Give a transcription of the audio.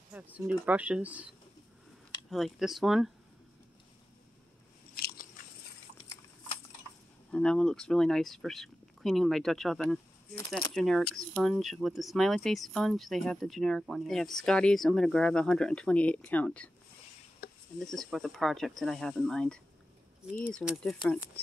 I have some new brushes. I like this one. And that one looks really nice for cleaning my Dutch oven. Here's that generic sponge with the smiley face sponge. They have the generic one here. They have Scotties. I'm going to grab 128 count. And this is for the project that I have in mind. These are different.